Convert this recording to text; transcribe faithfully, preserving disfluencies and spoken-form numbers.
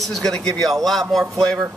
This is gonna give you a lot more flavor.